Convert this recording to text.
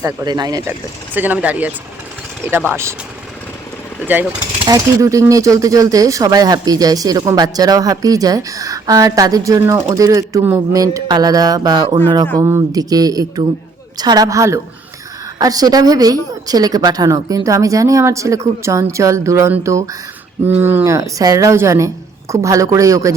তারপরে 9-এ ডাকবে, সেজন্য আমি দাঁড়িয়ে আছি। এটা বাস। তো যাই হোক, একই রুটিন নিয়ে চলতে চলতে সবাই হাঁপিয়ে যায়, সেরকম বাচ্চারাও হাঁপিয়ে যায়। আর তাদের জন্য ওদেরও একটু মুভমেন্ট আলাদা বা অন্যরকম দিকে একটু ছাড়া ভালো, আর সেটা ভেবেই ছেলেকে পাঠানো। কিন্তু আমি জানি আমার ছেলে খুব চঞ্চল, দুরন্ত, স্যাররাও জানে খুব ভালো করেই ওকে।